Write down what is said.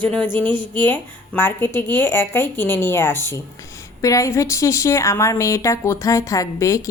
জিনিস গিয়ে মার্কেটে গিয়ে একাই কিনে নিয়ে আসি। প্রাইভেট শেষে আমার মেয়েটা কোথায় থাকবে?